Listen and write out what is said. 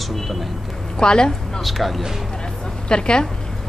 Assolutamente. Quale? Scaglia. Perché?